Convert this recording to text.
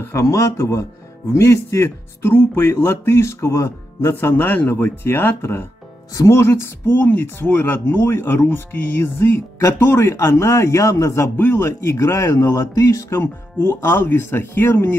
Хаматова вместе с труппой Латышского национального театра сможет вспомнить свой родной русский язык, который она явно забыла, играя на латышском у Алвиса Хермани.